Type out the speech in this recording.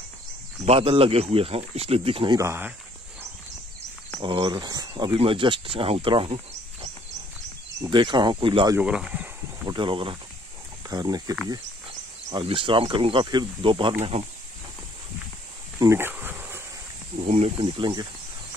बादल लगे हुए हैं इसलिए दिख नहीं रहा है। और अभी मैं जस्ट यहाँ उतरा हूँ, देख रहा हूँ कोई लॉज वगैरह, होटल वगैरह ठहरने के लिए। आज विश्राम करूँगा, फिर दोपहर में हम घूमने पे निकलेंगे।